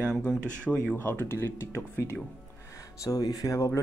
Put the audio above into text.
I'm going to show you how to delete TikTok video. So if you have uploaded